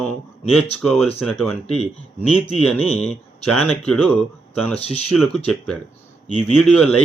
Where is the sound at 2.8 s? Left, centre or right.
Left.